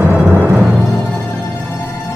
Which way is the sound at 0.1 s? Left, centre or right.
Right.